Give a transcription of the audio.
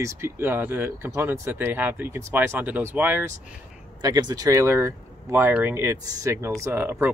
The components that they have that you can splice onto those wires. That gives the trailer wiring its signals appropriate.